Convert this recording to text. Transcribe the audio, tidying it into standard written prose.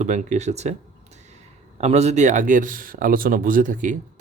ব্যাংকে এসেছে। আমরা যদি আগের আলোচনা বুঝে থাকি।